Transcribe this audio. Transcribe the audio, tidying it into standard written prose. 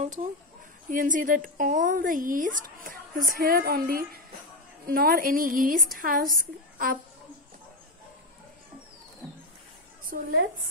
Also, you can see that all the yeast is here only, not any yeast has up. So let's